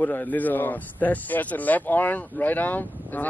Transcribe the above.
Put a little stash. Here's the left arm, right arm, and